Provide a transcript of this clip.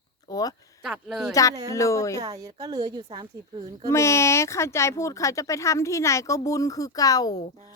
โอ้ จัดเลย จัด ปีที่แล้ว เลย เราก็จ่ายก็เหลืออยู่3-4ผืนก็ แม้เข้าใจพูดเขาจะไปทำที่ไหนก็บุญคือเก่า